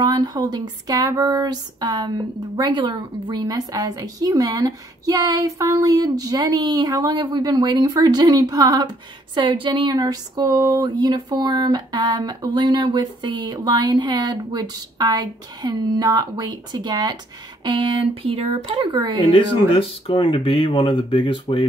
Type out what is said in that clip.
Ron holding Scabbers, the regular Remus as a human. Yay, finally a Ginny. How long have we been waiting for a Ginny pop? So Ginny in her school uniform, Luna with the lion head, which I cannot wait to get, and Peter Pettigrew. And isn't this going to be one of the biggest waves?